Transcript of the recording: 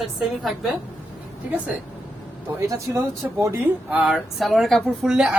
সেমই থাকবে, ঠিক আছে? তো এটা ছিল হচ্ছে বডি, আর সালোয়ারের কাপড় ফুললে।